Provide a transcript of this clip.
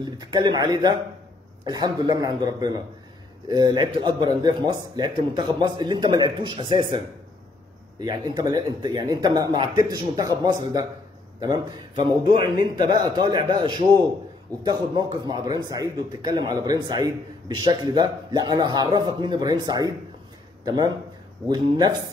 اللي بتتكلم عليه ده الحمد لله من عند ربنا. لعبت الأكبر أندية في مصر، لعبت منتخب مصر اللي انت ما لعبتوش أساسا. يعني انت ما عتبتش منتخب مصر ده، تمام؟ فموضوع ان انت بقى طالع بقى شو وبتاخد موقف مع إبراهيم سعيد وبتتكلم على إبراهيم سعيد بالشكل ده، لا أنا هعرفك مين إبراهيم سعيد، تمام؟ والنفس.